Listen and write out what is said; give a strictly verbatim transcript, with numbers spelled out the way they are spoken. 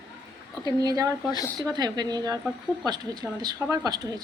ওকে নিয়ে যাওয়ার পর, সত্যি কথাই, ওকে নিয়ে যাওয়ার পর খুব কষ্ট হয়েছিল, আমাদের সবার কষ্ট হয়েছিল।